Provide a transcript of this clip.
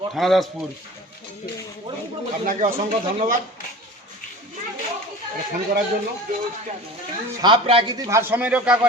থানা দাসপুর। আপনাকে অসংখ্য ধন্যবাদ ফোন করার জন্য। সাপ প্রাকৃতিক ভারসাম্য রক্ষা করে।